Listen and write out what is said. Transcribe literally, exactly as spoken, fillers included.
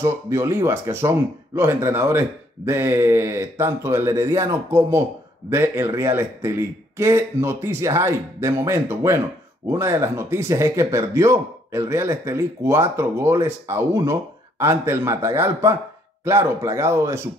De Olivas, que son los entrenadores de tanto del Herediano como del Real Estelí. ¿Qué noticias hay de momento? Bueno, una de las noticias es que perdió el Real Estelí cuatro goles a uno ante el Matagalpa. Claro, plagado de su